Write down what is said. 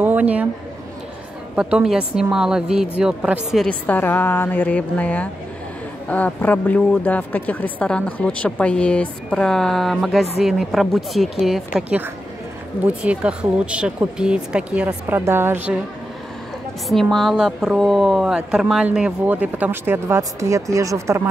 Потом я снимала видео про все рестораны рыбные, про блюда, в каких ресторанах лучше поесть, про магазины, про бутики, в каких бутиках лучше купить, какие распродажи. Снимала про термальные воды, потому что я 20 лет езжу в термальные.